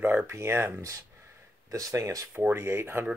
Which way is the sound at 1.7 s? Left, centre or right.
Right.